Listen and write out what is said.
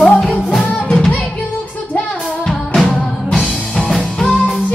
Oh, you love, you think you look so tough. But